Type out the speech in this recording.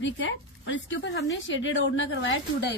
है और इसके ऊपर हमने शेडेड ओढ़ना करवाया 2 डाई।